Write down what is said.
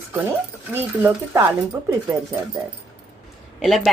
తీసుకొని వీటిలోకి తాలింపు ప్రిపేర్ చేద్దాం. ఇలా.